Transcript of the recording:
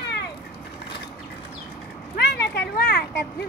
ما لك الواد.